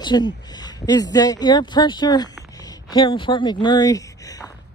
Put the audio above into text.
Is the air pressure here in Fort McMurray.